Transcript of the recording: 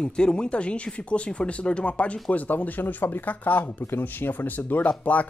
Inteiro, muita gente ficou sem fornecedor de uma pá de coisa, estavam deixando de fabricar carro, porque não tinha fornecedor da placa,